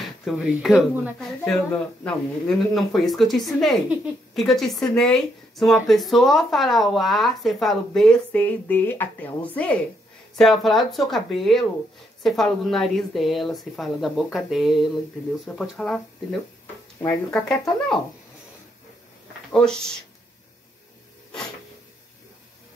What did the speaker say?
Tô brincando. Eu vou na cara dela. Não foi isso que eu te ensinei. O que que eu te ensinei? Se uma pessoa falar o A, você fala o B, C, D, até o Z. Se ela falar do seu cabelo, você fala do nariz dela, você fala da boca dela, entendeu? Você pode falar, entendeu? Mas não fica quieta, não. Oxi.